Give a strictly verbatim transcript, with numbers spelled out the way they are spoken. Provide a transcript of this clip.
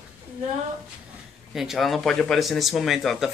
Não. Gente, ela não pode aparecer nesse momento, ela tá